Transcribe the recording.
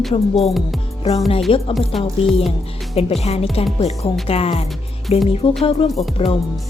พรหมวงศ์รองนายกอบตเวียง เป็นประธานในการเปิดโครงการ โดยมีผู้เข้าร่วมอบรม